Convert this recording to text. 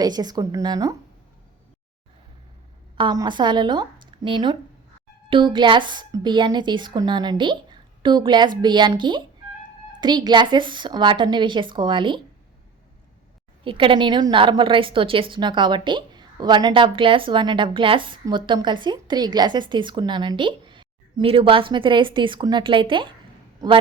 వేసేసుకుంటున్నాను. ఆ మసాలాలో నేను 2 గ్లాస్ బియ్యాన్ని తీసుకున్నానండి. 2 గ్లాస్ బియ్యానికి 3 గ్లాసెస్ వాటర్ని వేసేసుకోవాలి. ఇక్కడ నేను నార్మల్ రైస్తో చేస్తున్నా కాబట్టి 1.5 గ్లాస్ 1.5 గ్లాస్ మొత్తం కలిసి 3 గ్లాసెస్ తీసుకున్నానండి. మీరు బాస్మతి రైస్ తీసుకున్నట్లయితే 1.